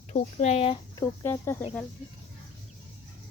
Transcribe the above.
ঠুকরাইয়া ঠুকরাইতেছে খালি।